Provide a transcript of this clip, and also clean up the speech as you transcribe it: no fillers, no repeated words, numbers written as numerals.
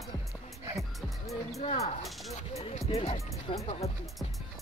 Indra.